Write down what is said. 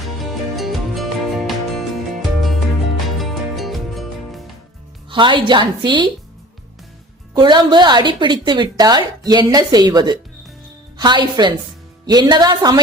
Hi Jhansi, குழம்பு அடிப்பிடித்து விட்டால் என்ன செய்வது? ஹாய் ஃப்ரெண்ட்ஸ், என்னதான்.